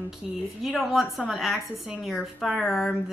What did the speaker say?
Key. If you don't want someone accessing your firearm,